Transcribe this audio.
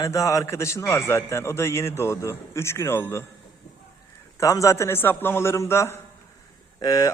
Daha arkadaşın var zaten. O da yeni doğdu. 3 gün oldu. Tam zaten hesaplamalarımda.